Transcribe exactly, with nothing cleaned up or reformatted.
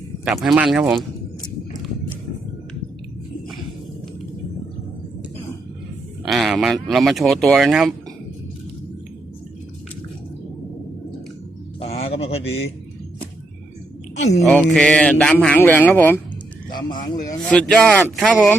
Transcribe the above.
จับให้มั่นครับผม อ่ามาเรามาโชว์ตัวกันครับ ตาก็ไม่ค่อยดี โอเคดำหางเหลืองครับผม ดำหางเหลืองครับ สุดยอดครับผม